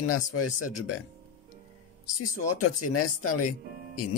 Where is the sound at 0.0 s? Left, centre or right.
Left.